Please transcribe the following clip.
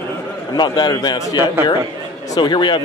I'm not that advanced yet here. So here we have